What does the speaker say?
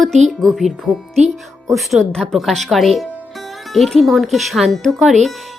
প্রতি গভীর ভক্তি ও শ্রদ্ধা প্রকাশ করে। এটি মনকে শান্ত করে।